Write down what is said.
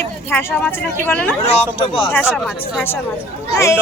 ঘ্যাসা মাছ না কি বলে না, ঘ্যাসা মাছ, ঘ্যাসা মাছ। হ্যাঁ।